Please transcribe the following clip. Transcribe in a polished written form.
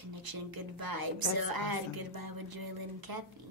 Connection, good vibe. So I had a good vibe with Joylyn and Kathy.